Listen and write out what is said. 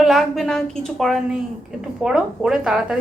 লাগবে না, কিছু করার নেই, একটু পড়ো, পড়ে তাড়াতাড়ি।